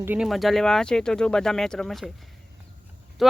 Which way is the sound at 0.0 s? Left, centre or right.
Centre.